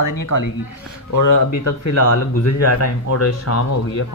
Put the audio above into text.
देनी है काली की। और अभी तक फ़िलहाल गुजर रहा टाइम और शाम हो गई है।